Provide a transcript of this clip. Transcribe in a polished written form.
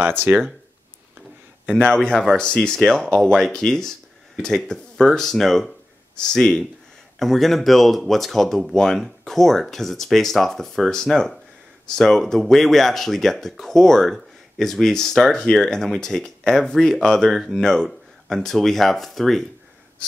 Flats here. And now we have our C scale, all white keys. We take the first note, C, and we're going to build what's called the one chord because it's based off the first note. So the way we actually get the chord is we start here and then we take every other note until we have three.